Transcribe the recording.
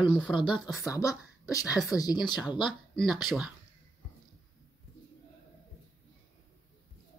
المفردات الصعبة باش الحصة الجاية ان شاء الله نناقشوها.